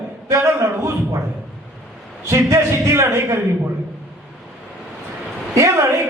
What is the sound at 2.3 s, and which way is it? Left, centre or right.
A man's voice, right.